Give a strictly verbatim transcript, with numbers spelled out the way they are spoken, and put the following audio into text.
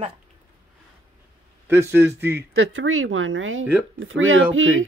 This is the... The three one, right? Yep. The three L P.